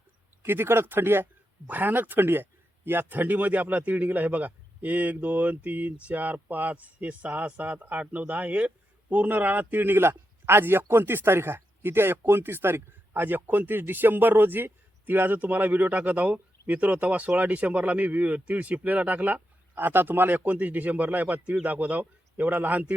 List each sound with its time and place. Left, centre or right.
0.4 s speech: right
1.6 s speech: right